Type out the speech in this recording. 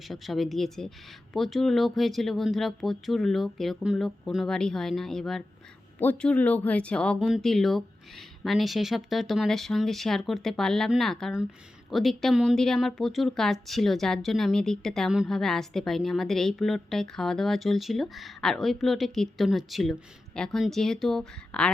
সবে দিয়েছে। প্রচুর লোক হয়েছিল বন্ধুরা, প্রচুর লোক। এরকম লোক কোনোবারই হয় না, এবার প্রচুর লোক হয়েছে, অগুন্তি লোক। মানে সেসব তো আর তোমাদের সঙ্গে শেয়ার করতে পারলাম না, কারণ ওদিকটা মন্দিরে আমার প্রচুর কাজ ছিল, যার জন্য আমি এদিকটা তেমনভাবে আসতে পারিনি। আমাদের এই প্লটটায় খাওয়া দাওয়া চলছিল আর ওই প্লটে কীর্তন হচ্ছিল। এখন যেহেতু।